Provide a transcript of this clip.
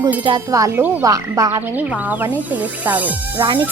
గుజరాత్ వాళ్ళు బావిని వావ్ అని పిలుస్తారు. రాణి.